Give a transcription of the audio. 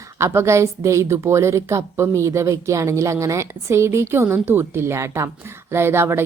അപ്പോൾ ഗൈസ്, ഇതുപോലൊരു കപ്പ് മീതെ വെക്കുകയാണെങ്കിൽ അങ്ങനെ സൈഡിലേക്കൊന്നും തൂറ്റില്ല കേട്ടോ. അതായത് അവിടെ.